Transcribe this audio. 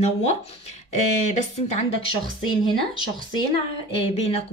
منور. بس انت عندك شخصين هنا، شخصين بينك.